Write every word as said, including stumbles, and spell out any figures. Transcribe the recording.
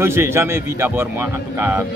J'ai jamais vu d'abord moi en tout cas.